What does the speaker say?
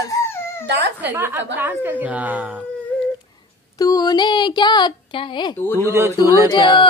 Dance करिए, dance करके। हाँ। तूने क्या क्या है? तू जो छू ले।